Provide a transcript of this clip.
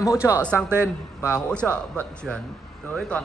Hỗ trợ sang tên và hỗ trợ vận chuyển tới toàn.